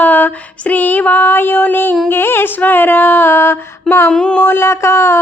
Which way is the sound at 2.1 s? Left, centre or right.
Left.